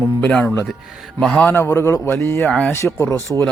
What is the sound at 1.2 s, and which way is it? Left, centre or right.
Speech, centre.